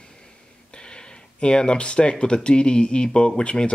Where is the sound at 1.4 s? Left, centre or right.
Centre.